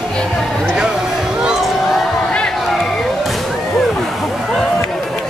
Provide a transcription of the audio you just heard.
Here we go.